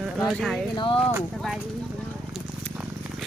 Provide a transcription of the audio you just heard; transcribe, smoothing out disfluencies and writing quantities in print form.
สบายดีพี่น้อง สบายดีพี่น้อง.